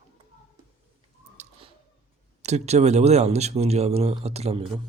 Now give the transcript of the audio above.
Türkçe böyle. Bu da yanlış. Bunun cevabını hatırlamıyorum.